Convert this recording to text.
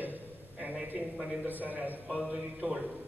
And I think Maninder sir has already told.